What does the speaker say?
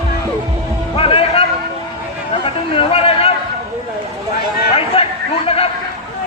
ว่าไงครับ แต่มาถึงเหนือว่าไงครับ ไปแซกหลุดนะครับ